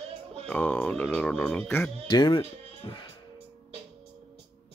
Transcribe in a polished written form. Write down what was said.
Oh, no, no, no, no, no. God damn it.